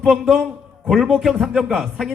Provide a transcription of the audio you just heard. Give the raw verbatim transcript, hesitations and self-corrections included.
봉동 골목형 상점가 상인.